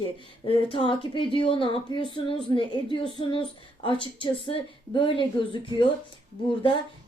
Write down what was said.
Takip ediyor, ne yapıyorsunuz, ne ediyorsunuz? Açıkçası böyle gözüküyor burada.